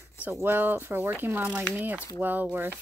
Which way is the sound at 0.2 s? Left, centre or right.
Right.